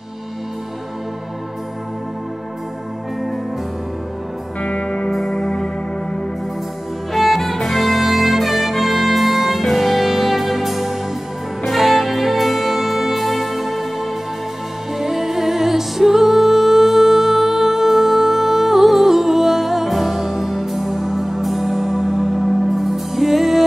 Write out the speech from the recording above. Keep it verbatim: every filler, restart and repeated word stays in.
Yeshua.